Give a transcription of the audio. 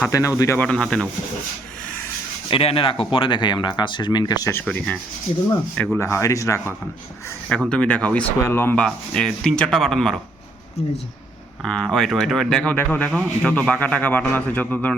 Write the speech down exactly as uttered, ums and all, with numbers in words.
হাতে নাও, দুইটা বাটন হাতে নাও। এটা এনে রাখো, পরে দেখাই আমরা, কাজ শেষ, মেন কাজ শেষ করি। হ্যাঁ। এটা না? এগুলো, হ্যাঁ, এটি রাখো এখন। এখন তুমি দেখাও স্কোয়ার, লম্বা, এ, তিন চারটা বাটন মারো। এই যে। Wait wait wait, দেখাও দেখাও দেখাও, যত বাঁকা টাকা বাটন আছে, যত ধরনের।